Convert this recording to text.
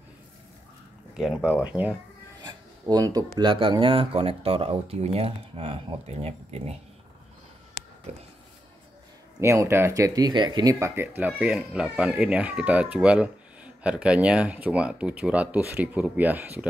Bagian bawahnya. Untuk belakangnya konektor audionya, nah modelnya begini. Tuh. Ini yang udah jadi kayak gini pakai 8 in ya, kita jual harganya cuma Rp700.000 sudah.